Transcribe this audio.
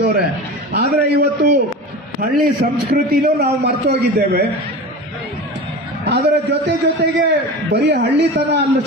ಆದ್ರೆ ಇವತ್ತು ಹಳ್ಳಿ ಸಂಸ್ಕೃತಿನೂ ನಾವು ಮರ್ತೋಗಿದ್ದೇವೆ. ಅದರ ಜೊತೆ ಜೊತೆಗೆ ಬರೀ ಹಳ್ಳಿತನ ಅಲ್ಲ.